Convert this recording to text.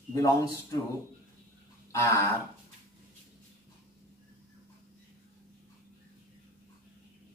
Belongs to R.